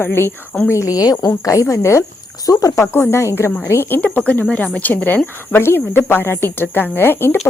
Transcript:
வள்ளி, உண்மையிலேயே உன் கை வந்து சூப்பர் பக்கம் தான் என்கிற மாதிரி இந்த பக்கம் நம்ம ராமச்சந்திரன் வள்ளியை வந்து பாராட்டிட்டு இருக்காங்க. இந்த